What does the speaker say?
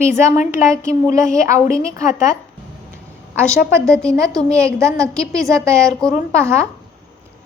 Pizza म्हटला की मुलं हे आवडीने खातात. अशा पद्धतीनं तुम्ही एकदा नक्की पिझ्झा तयार करून पहा.